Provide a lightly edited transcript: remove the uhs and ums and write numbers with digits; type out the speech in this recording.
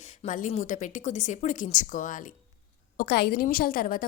మళ్ళీ మూత పెట్టి కొద్దిసేపు ఉడికించుకోవాలి. ఒక 5 నిమిషాల తర్వాత.